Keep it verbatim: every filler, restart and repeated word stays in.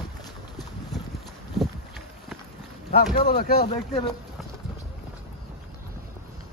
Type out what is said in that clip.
Tamam gel oraya, gel bekle bir.